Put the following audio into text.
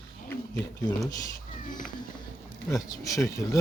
Bekliyoruz. Evet, bu şekilde.